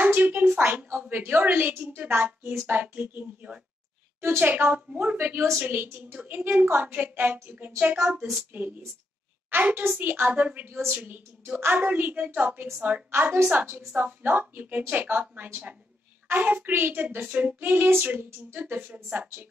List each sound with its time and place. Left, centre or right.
0.0 s a sound: right
1.0 s a woman's voice: right
5.2 s a woman's voice: right
13.1 s a woman's voice: right
13.5 s a woman's voice: right